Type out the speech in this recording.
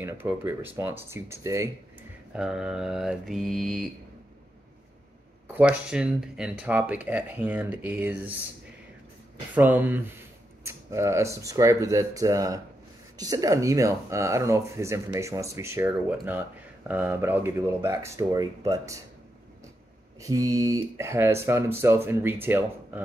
An appropriate response to today. The question and topic at hand is from a subscriber that just sent out an email. I don't know if his information wants to be shared or whatnot, but I'll give you a little backstory. But he has found himself in retail.